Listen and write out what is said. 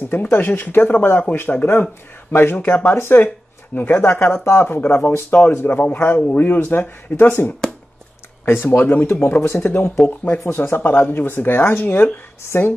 Tem muita gente que quer trabalhar com o Instagram, mas não quer aparecer. Não quer dar a cara a tapa, gravar um stories, gravar um Reels, né? Então, assim, esse módulo é muito bom para você entender um pouco como é que funciona essa parada de você ganhar dinheiro sem